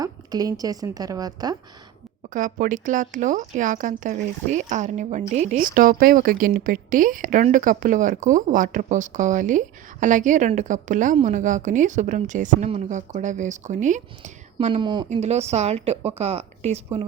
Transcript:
Clean చేసిన తర్వాత ఒక పొడి క్లాత్లో ఈ ఆకంతా వేసి ఆరనివ్వండి. స్టవ్ పై ఒక గిన్నె పెట్టి 2 కప్పుల వరకు వాటర్ పోసుకోవాలి. అలాగే 2 కప్పుల మునగాకుని శుభ్రం చేసిన మునగాకు కూడా వేసుకొని మనము ఇందులో సాల్ట్ 1 tea spoon.